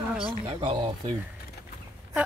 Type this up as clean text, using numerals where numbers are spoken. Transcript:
That got a lot of food.